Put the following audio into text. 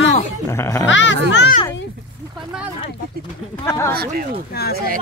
Más, más.